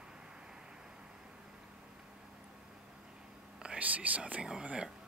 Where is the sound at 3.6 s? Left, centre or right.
Centre.